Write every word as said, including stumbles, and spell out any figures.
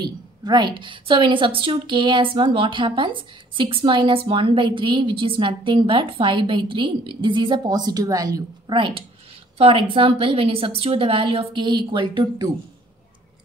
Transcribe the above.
Right. So when you substitute k as one, what happens? six minus one by three, which is nothing but five by three. This is a positive value, right? For example, when you substitute the value of k equal to two.